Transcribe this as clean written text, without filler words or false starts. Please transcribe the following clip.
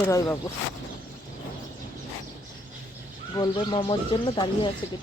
রয় বাবু বলবে মোমোর জন্য দাঁড়িয়ে আছে।